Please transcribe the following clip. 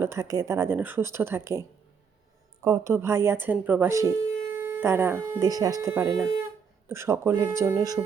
থাকে, তারা যেন সুস্থ থাকে। কত ভাই আছেন প্রবাসী, তারা দেশে আসতে পারে না। তো সকলের জন্য।